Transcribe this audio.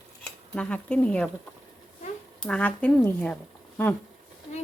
ನಾ ಹಾಕ್ತೀನಿ, ನೀ ಹೇಳ್ಬೇಕು. ನಾ ಹಾಕ್ತೀನಿ, ನೀ ಹೇಳ್ಬೇಕು. ಹ್ಞೂ.